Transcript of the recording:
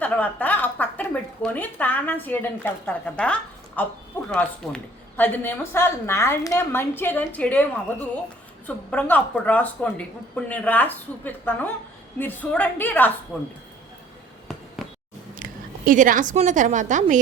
తర్వాత ఆ పక్కన పెట్టుకొని తానం చేయడానికి వెళ్తారు కదా, అప్పుడు రాసుకోండి. 10 నిమిషాలు నాన్నే మంచిగా కానీ చెడేం అవ్వదు. శుభ్రంగా అప్పుడు రాసుకోండి. ఇప్పుడు నేను రాసి చూపిస్తాను, మీరు చూడండి, రాసుకోండి. ఇది రాసుకున్న తర్వాత.